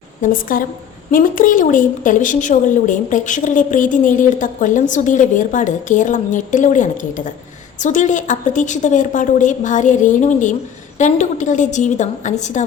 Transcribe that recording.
നമസ്കാരം. മിമിക്രിയിലൂടെയും ടെലിവിഷൻ ഷോകളിലൂടെയും പ്രേക്ഷകരുടെ പ്രീതി നേടിയെടുത്ത കൊല്ലം സുധിയുടെ വേർപാട് കേരളം ഞെട്ടലോടെയാണ് കേട്ടത്. സുധിയുടെ അപ്രതീക്ഷിത വേർപാടോടെ ഭാര്യ രേണുവിന്റെയും രണ്ടു കുട്ടികളുടെ ജീവിതം.